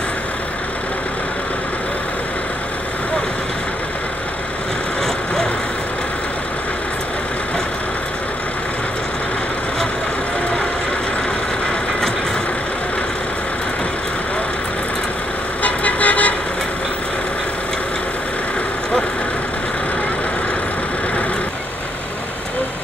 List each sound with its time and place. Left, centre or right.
5.0 s vehicle: centre
15.6 s vehicle: left